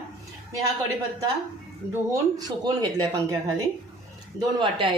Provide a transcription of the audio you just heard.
मी हा कढीपत्ता धुवून सुकवून घेतला आहे पंख्याखाली. 2 वाट्या आहेत.